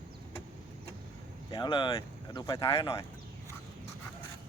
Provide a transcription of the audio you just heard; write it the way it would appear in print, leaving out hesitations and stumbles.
แจ๋วเลยเดี๋ยวดูไฟท้ายกันหน่อย